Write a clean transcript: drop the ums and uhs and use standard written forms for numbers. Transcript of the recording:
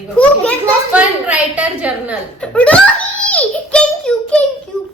Who gave this? Fun writer journal. Rohi! Thank you, thank you.